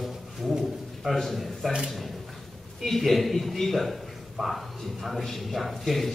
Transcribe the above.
服务20年、30年，一点一滴的把警察的形象建立。